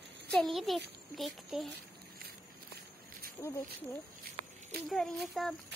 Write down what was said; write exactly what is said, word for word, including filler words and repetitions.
चलिए देख देखते हैं। ये देखिए इधर ये सब।